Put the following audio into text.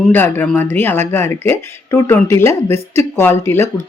குண்டாடுற மாதிரி அழகாக இருக்குது. 220ல் பெஸ்ட்டு குவாலிட்டியில்.